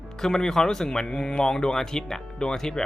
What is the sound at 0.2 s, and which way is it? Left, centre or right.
Speech, centre.